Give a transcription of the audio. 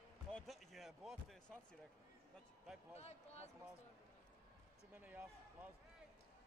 Pa da, jebote, sad si rekao. Znači, daj plazmu. Daj plazmu. Plazmu. Ču mene jasno, plazmu.